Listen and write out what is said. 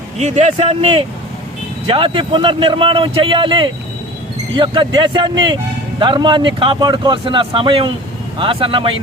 ఈ దేశాన్ని జాతి పునర్నిర్మాణం చేయాలి. ఈ యొక్క దేశాన్ని, ధర్మాన్ని కాపాడుకోవాల్సిన సమయం ఆసన్నమైంది.